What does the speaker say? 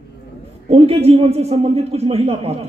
उनके जीवन से संबंधित कुछ महिला पात्र।